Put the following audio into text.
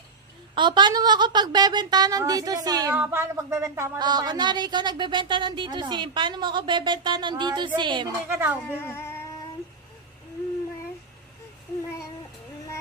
Oh, paano mo ako pagbebenta ng dito Oh, sige na. SIM? Oh, paano pagbebenta mo? Ano, paano? Oh, kunwari ikaw nagbebenta ng dito Ano? SIM. Paano mo ako bebenta ng dito SIM? Bibili ka daw. Bibili.